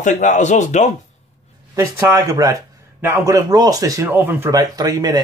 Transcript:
I think that was us done. This tiger bread. Now I'm going to roast this in the oven for about 3 minutes.